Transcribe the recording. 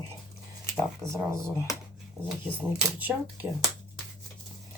Так, зразу захисні перчатки.